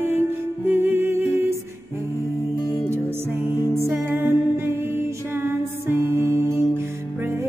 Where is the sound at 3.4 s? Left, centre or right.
Right.